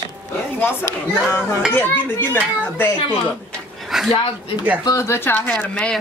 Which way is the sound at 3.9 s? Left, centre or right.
Centre.